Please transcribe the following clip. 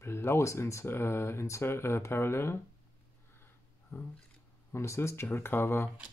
Blaues Parallel. Und es ist Jarrett Culver.